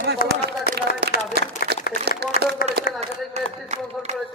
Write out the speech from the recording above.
বলাকা tournament ক্লাবে। এটি sponsor করেছেন, আসলে ক্রেস্টটি স্পন্সর করেছেন।